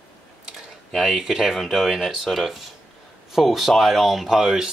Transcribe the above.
You know, you could have him doing that sort of full side-on pose.